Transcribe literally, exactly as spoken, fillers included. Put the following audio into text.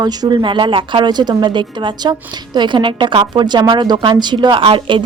নজরুল মেলা লেখা রয়েছে, তোমরা দেখতে পাচ্ছ। তো এখানে একটা কাপড় জামারও দোকান ছিল। আর এদিকে।